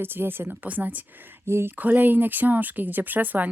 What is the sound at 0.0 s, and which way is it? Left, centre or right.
Speech, right.